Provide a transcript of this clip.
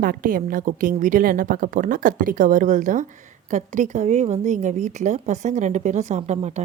Back to Yamuna cooking. வீடியோவில் என்ன பார்க்க போகிறோன்னா கத்திரிக்காய் வறுவல் தான். கத்திரிக்காவே வந்து எங்கள் வீட்டில் பசங்க 2 பேரும் சாப்பிட மாட்டாங்க.